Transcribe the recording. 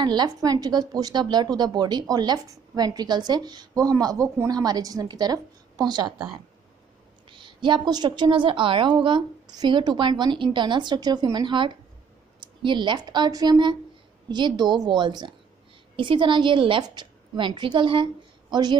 And left ventricle push the blood to the body, और left ventricle से वो खून हमारे जिस्म की तरफ पहुंचाता है। ये आपको स्ट्रक्चर नज़र आ रहा होगा, figure 2.1 internal structure of human heart. ये लेफ्ट आर्ट्रियम है, ये दो वॉल्व्स हैं। इसी तरह ये लेफ्ट वेंट्रिकल है और ये।